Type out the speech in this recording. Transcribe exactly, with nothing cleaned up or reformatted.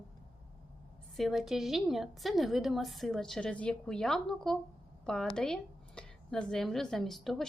Сила тяжіння – це невидима сила, через яку яблуко падає на землю замість того,